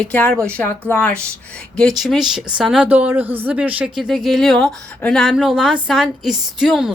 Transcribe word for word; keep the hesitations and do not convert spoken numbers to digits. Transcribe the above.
Şeker başaklar, geçmiş sana doğru hızlı bir şekilde geliyor. Önemli olan sen istiyor musun?